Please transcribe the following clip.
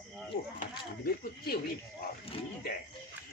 ও হাত বের করছে, ওরে বাপ, এই দেখ।